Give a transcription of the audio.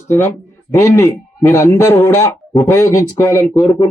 దీన్ని మీరందరూ కూడా ఉపయోగించుకోవాలని కోరుకుంటున్నాం.